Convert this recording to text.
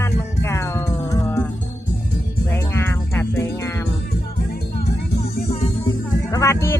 านเมืองเก่า สวยงามค่ะ สวยงาม สวัสดี